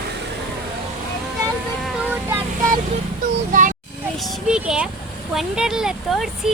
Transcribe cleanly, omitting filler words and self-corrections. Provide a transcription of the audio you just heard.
ಬಿಟ್ಟು ಬಿಟ್ಟು. ವಿಶ್ವಿಗೆ ವಂಡರ್ಲ ತೋರಿಸಿ.